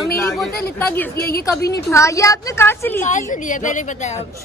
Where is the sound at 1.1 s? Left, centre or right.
Left.